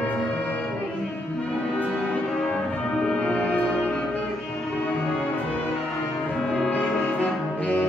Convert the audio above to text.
(no speech)